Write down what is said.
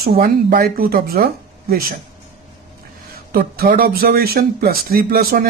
1 by twoth observation. तो third observation plus 3 plus 1।